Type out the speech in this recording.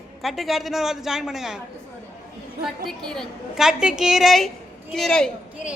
கட்டுக்கு அடுத்து இன்னொரு வார்த்தை ஜாயின் பண்ணுங்க. கட்டுக்கீரை. கட்டுக்கீரை. கீரை.